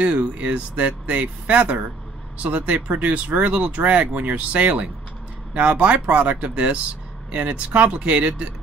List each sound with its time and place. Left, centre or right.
0.0 s speech: right